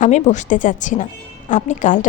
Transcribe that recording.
আমি বসতে চাচ্ছি না, আপনি কাল।